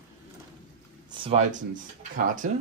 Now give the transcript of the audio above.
Zweitens Karte.